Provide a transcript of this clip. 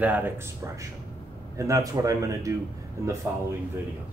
That expression. And that's what I'm going to do in the following videos.